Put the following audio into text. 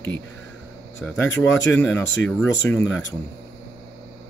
So thanks for watching, and I'll see you real soon on the next one.